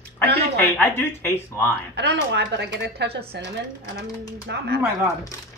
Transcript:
I do taste lime. I don't know why, but I get a touch of cinnamon, and I'm not mad. Oh my god.